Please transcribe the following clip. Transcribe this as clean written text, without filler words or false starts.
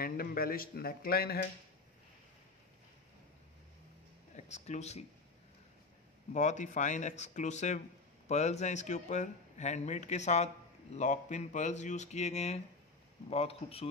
Hand embellished neckline है, exclusive, बहुत ही fine exclusive pearls हैं इसके ऊपर, हैंडमेड के साथ lock pin pearls use किए गए हैं, बहुत खूबसूरत।